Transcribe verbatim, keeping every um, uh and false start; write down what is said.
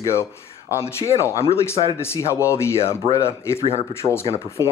Ago on the channel. I'm really excited to see how well the uh, Beretta A three hundred Patrol is gonna perform.